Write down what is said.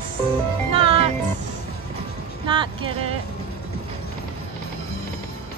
Not get it.